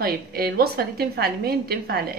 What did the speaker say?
طيب الوصفة دي تنفع لمين؟ تنفع.